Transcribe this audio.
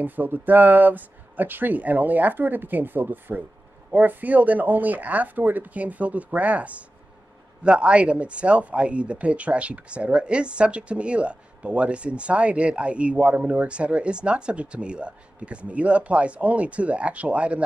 Filled with doves, a tree, and only afterward it became filled with fruit, or a field, and only afterward it became filled with grass. The item itself, i.e. the pit, trash heap, etc., is subject to Me'ilah, but what is inside it, i.e. water, manure, etc., is not subject to Me'ilah, because Me'ilah applies only to the actual item.